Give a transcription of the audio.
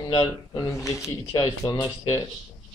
Önümüzdeki 2 ay sonra işte.